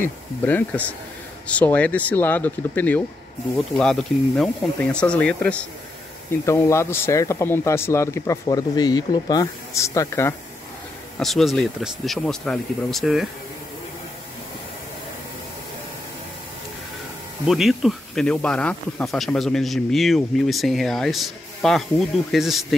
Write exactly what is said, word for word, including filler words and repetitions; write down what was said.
Brancas só é desse lado aqui do pneu, do outro lado aqui não contém essas letras. Então o lado certo é para montar esse lado aqui para fora do veículo para destacar as suas letras. Deixa eu mostrar ali aqui para você ver. Bonito, pneu barato, na faixa mais ou menos de mil, mil e cem reais. Parrudo, resistente.